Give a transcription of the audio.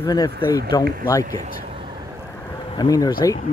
Even if they don't like it. I mean, there's 8